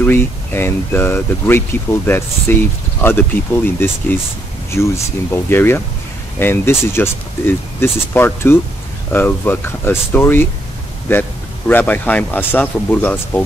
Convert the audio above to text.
And the great people that saved other people, in this case Jews in Bulgaria. And this is part two of a story that Rabbi Haim Assaf from Burgas,